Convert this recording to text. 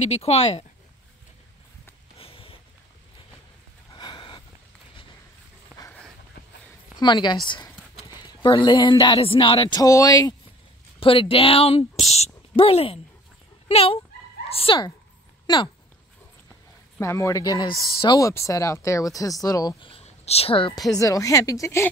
Be quiet. Come on, you guys. Berlin, that is not a toy. Put it down. Psst, Berlin. No, sir. No. Madmartigan is so upset out there with his little chirp, his little happy.